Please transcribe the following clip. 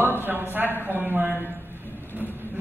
Trong sách khôn ngoan.